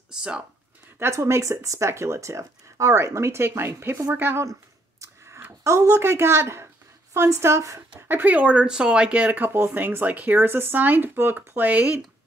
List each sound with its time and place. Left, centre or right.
0.1 s speech: centre
0.9 s speech: right
5.0 s a sound: right
7.2 s speech: right
8.1 s speech: right